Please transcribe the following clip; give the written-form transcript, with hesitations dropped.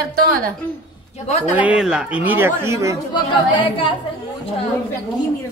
Toda. Huela, y mire aquí, ve.